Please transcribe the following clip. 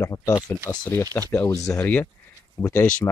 احطها في القصريه بتاعتي أو الزهريه، وبتعيش.